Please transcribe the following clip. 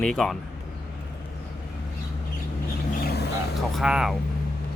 นี้ก่อน คร่าวๆ